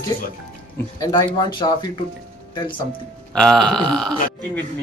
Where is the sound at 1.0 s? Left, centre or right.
Centre.